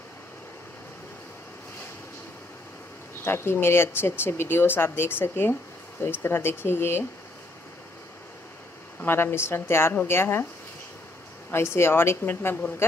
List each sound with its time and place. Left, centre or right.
3.3 s speech: left
9.0 s speech: left
11.5 s speech: left